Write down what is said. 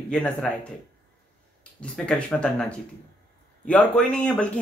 ये नजर आए थे, जिसमें करिश्मा तन्ना जी थी। ये और कोई नहीं है बल्कि।